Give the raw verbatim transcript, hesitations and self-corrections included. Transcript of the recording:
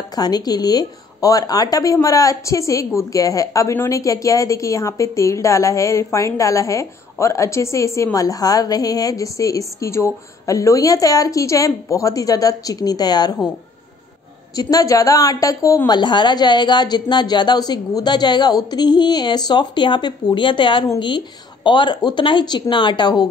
खाने के लिए। और आटा भी हमारा अच्छे से गूंथ गया है। अब इन्होंने क्या किया है, देखिए यहाँ पे तेल डाला है, रिफाइंड डाला है और अच्छे से इसे मल्हार रहे हैं, जिससे इसकी जो लोइयां तैयार की जाएं बहुत ही ज़्यादा चिकनी तैयार हों। जितना ज़्यादा आटा को मल्हारा जाएगा, जितना ज़्यादा उसे गूंदा जाएगा, उतनी ही सॉफ्ट यहाँ पे पूड़ियाँ तैयार होंगी और उतना ही चिकना आटा होगा।